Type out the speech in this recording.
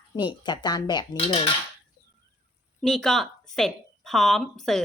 นี่จัดจานแบบนี้เลย นี่ก็เสร็จพร้อมเสิร์ฟ